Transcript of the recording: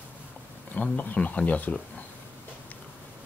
なんだそんな感じがする。